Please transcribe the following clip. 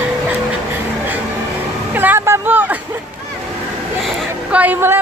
Kenapa, Bu? Kok Ibu?